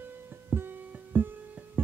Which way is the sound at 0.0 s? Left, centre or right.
Right.